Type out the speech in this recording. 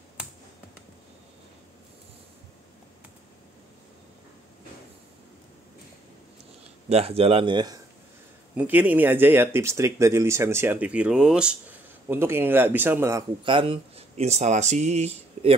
Dah jalan ya. Mungkin ini aja ya tips trik dari lisensi antivirus untuk yang nggak bisa melakukan instalasi, yang